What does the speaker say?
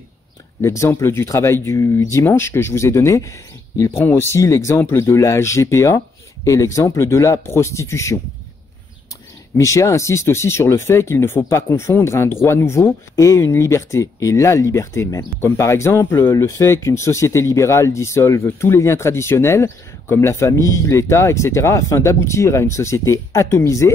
L'exemple du travail du dimanche que je vous ai donné, il prend aussi l'exemple de la GPA et l'exemple de la prostitution. Michéa insiste aussi sur le fait qu'il ne faut pas confondre un droit nouveau et une liberté, et la liberté même. Comme par exemple le fait qu'une société libérale dissolve tous les liens traditionnels, comme la famille, l'État, etc., afin d'aboutir à une société atomisée.